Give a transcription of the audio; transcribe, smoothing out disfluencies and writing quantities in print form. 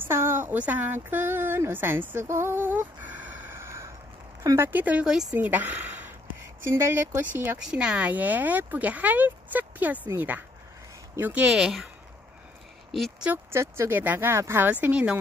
우산, 큰 우산 쓰고 한 바퀴 돌고 있습니다. 진달래꽃이 역시나 예쁘게 활짝 피었습니다. 요게 이쪽 저쪽에다가 바우새미.